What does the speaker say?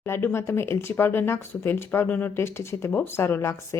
લાડુમાં તમે એલચી પાવડર નાખશો તો એલચી પાવડરનો ટેસ્ટ છે તે બહુ સારો લાગશે.